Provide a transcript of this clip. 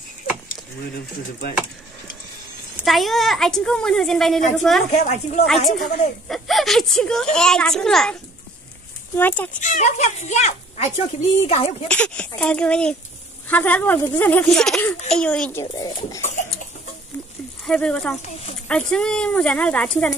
मोदोमफ्रुजोब्बाय। दायो आथिंखौ मोनहोजेनबाय नै लोगोफोर। आथिंखौ। आथिंखौ। मा? खुगायाव खेब, खुगायाव। आथिङाव खेबलि, गाहायाव खेब। हाग्राया दहाय गोजौ जानाया। आयौ। हेबे गोथाव। आथिंनि मोजाङानो आलादा, आथिं जानाय।